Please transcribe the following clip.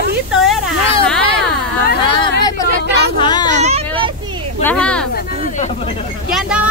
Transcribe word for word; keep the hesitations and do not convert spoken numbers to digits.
Era. Ajá. Ajá. Ajá. ¿Qué andaba?